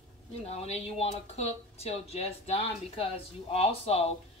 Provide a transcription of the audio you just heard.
You know, and then you want to cook till just done because you also